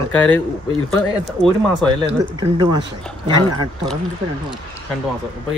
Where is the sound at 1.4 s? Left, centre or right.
Centre.